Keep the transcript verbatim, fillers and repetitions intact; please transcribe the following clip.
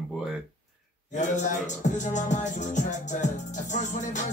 Boy. Yes, sir. Using my mind to attract better. At first when it first.